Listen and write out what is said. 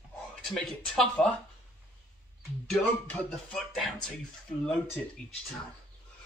To make it tougher, don't put the foot down so you float it each time.